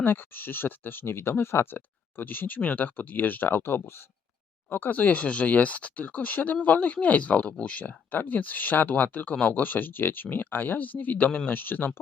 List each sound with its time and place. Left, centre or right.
0.0 s speech: left
4.7 s speech: left
11.5 s speech: left